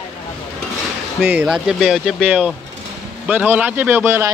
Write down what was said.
นี่ร้านเจ๊เบลเจ๊เบล เบอร์โทรร้านเจ๊เบลเบอร์อะไร